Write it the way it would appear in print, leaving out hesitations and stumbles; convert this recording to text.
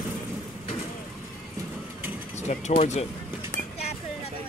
Step towards it. Dad, put another one.